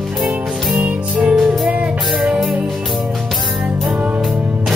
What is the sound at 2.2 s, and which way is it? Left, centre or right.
Music, centre.